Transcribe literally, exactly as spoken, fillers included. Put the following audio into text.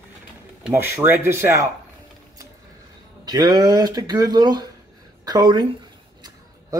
I'm gonna shred this out. Just a good little coating.